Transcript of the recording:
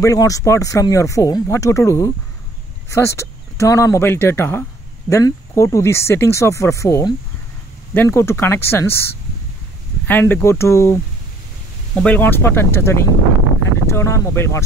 Mobile hotspot from your phone, what you have to do? First, turn on mobile data, then go to the settings of your phone, then go to connections and go to mobile hotspot and tethering and turn on mobile hotspot.